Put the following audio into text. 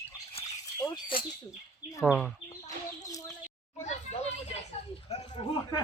উঠছে কিছু। হ্যাঁ।